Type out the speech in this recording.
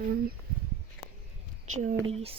40.